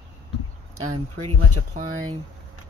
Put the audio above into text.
I'm pretty much applying.